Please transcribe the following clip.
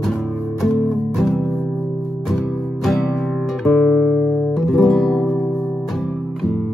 (no speech)